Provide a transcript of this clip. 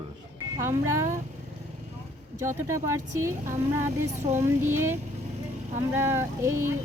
আমরা যতটা পারছি আমাদের শ্রম দিয়ে আমরা এই।